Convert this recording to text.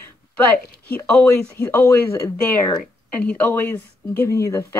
But he's always there, and he's always giving you the